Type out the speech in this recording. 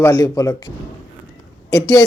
দেৱালী উপলক্ষে। এতিয়া।